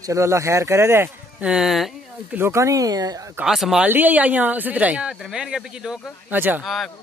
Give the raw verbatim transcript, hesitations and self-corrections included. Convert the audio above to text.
चलो अल्लाह खैर करे ते लोकां ने घास संभाल लिया या इयां उसी तरह ही? दरम्यान के पीछे लोग। अच्छा।